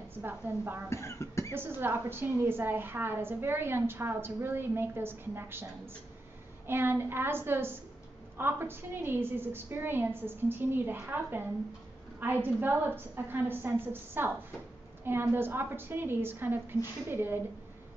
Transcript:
About the environment. This is the opportunities that I had as a very young child to really make those connections. And as those opportunities, these experiences continue to happen, I developed a kind of sense of self. And those opportunities kind of contributed.